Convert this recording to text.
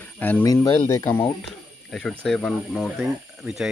And meanwhile they come out, I should say one more thing which I